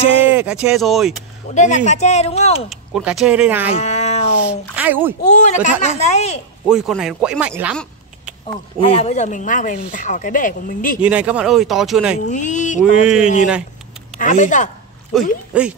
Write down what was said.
Trê, cá trê rồi. Đây là cá trê đúng không? Con cá trê đây này. Wow. Ai ui. Ui, nó cá mạnh đấy. Ui, con này nó quẫy mạnh lắm. Hay là bây giờ mình mang về mình thả vào cái bể của mình đi. Nhìn này các bạn ơi, to chưa này. Ui, nhìn này. À bây giờ. Ui, ui.